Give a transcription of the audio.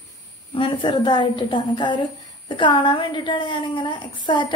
അങ്ങനെ ചെറുതായിട്ടിട്ടാണ് നിങ്ങൾക്ക് ആ ഒരു ഇത് കാണാൻ വേണ്ടിയിട്ടാണ് ഞാനിങ്ങനെ എക്സാക്റ്റ്.